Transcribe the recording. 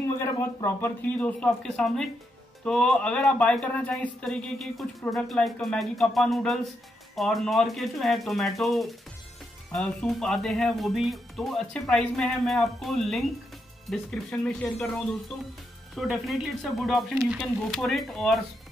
वगैरह बहुत प्रॉपर थी दोस्तों आपके सामने। तो अगर आप बाय करना चाहें इस तरीके के कुछ product like Maggi kappa noodles और नॉर के जो है टोमेटो सूप आते हैं वो भी तो अच्छे प्राइस में है। मैं आपको लिंक डिस्क्रिप्शन में शेयर कर रहा हूँ दोस्तों। So definitely it's a good option, you can go for it. और